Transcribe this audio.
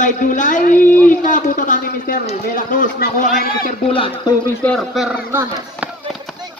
Kay Dulay, nabutatan ni Mr. De La Cruz, nakuha kay ni Mr. Bulan to Mr. Fernandez.